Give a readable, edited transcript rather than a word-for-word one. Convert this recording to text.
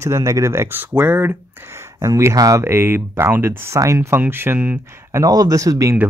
To the negative x squared, and we have a bounded sine function, and all of this is being